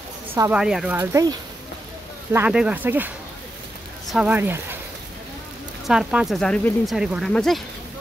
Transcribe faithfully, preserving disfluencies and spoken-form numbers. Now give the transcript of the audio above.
सवारीहरू हाल्दै लाँदै गर्छ क्या सवारीहरू। चार पाँच हजार रुपियाँ लिन्छ अरे घोडामा चाहिँ।